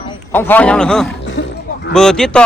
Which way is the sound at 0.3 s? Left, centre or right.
Centre.